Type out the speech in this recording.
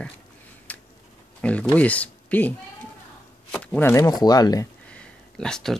El GUI P. Una demo jugable. Las